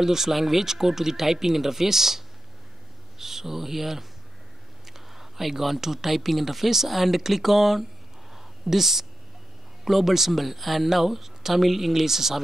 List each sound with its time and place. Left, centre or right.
0.0 s speech: centre